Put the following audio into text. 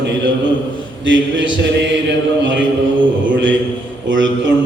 ദിവ്യശരീരവും അറിവോടെ.